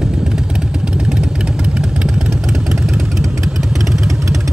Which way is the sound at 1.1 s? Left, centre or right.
Centre.